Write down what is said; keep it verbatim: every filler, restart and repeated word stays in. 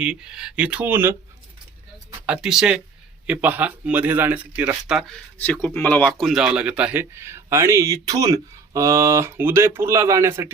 इथून अतिशय, हे पहा, मध्ये जाण्यासाठी रस्ता असे खूप मला वाकून जावं लागत आहे आणि इथून अ, उदयपूरला जाण्यासाठी.